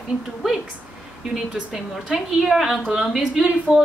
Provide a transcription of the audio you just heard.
In 2 weeks. You need to spend more time here, and Colombia is beautiful.